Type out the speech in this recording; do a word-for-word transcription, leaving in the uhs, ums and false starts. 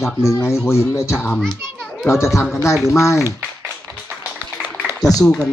ดับหนึ่งในหัวหินและชะอำ เราจะทำกันได้หรือไม่ จะสู้กัน